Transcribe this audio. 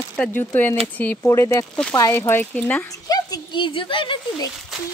একটা জুতো এনেছি, পরে দেখ তো পায়ে হয় কিনা। ঠিক আছে, কি জুতো এনেছি দেখছি।